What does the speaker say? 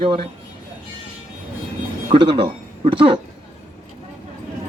മോനെ, കിട്ടുന്നുണ്ടോ? എടുത്തോ?